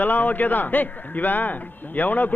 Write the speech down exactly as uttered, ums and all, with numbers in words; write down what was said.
இதெல்லாம் ஓகே தான். இவன் எவனோ.